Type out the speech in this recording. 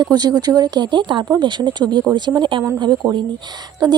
কুচি কুচি করে কেটে তারপর বেসনে চুবিয়ে করেছি, মানে এমনভাবে করিনি। তো।